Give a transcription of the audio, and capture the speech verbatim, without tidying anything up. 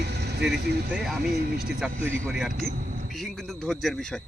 যে রেসিপিতে আমি এই মিষ্টি চাট তৈরি করি আর কি। ফিশিং কিন্তু ধৈর্যের বিষয়।